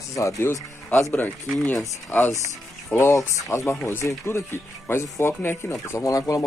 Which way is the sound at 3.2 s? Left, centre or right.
Left.